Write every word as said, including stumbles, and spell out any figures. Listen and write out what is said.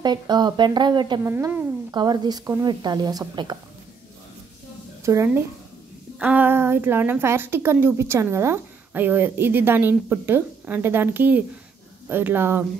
Pen drive పెట్టే ముందు cover తీసుకొని పెట్టాలి ఆ సపరేట్గా. చూడండి, ఇట్లా నేను ఫైర్ స్టిక్ అని చూపించాను కదా, అయ్యో ఇది దాని ఇన్పుట్, అంటే దానికి ఇట్లా.